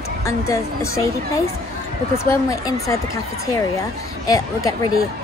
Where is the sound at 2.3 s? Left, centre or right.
Centre.